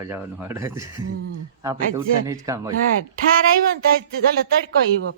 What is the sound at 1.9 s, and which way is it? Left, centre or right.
Speech, centre.